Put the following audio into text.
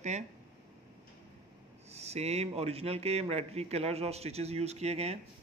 हैं। Same original के embroidery colours और स्टिचेस यूज़ किए गए हैं।